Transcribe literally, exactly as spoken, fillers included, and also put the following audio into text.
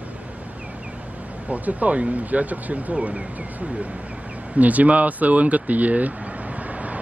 哦，这造型毋是爱足清楚的呢，足媠的呢。你这马色温阁伫个。